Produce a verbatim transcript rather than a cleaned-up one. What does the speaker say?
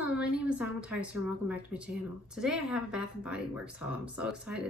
Hello, my name is Donna Ticer and welcome back to my channel. Today I have a Bath and Body Works haul. I'm so excited.